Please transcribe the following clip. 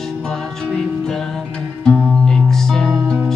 What we've done, except.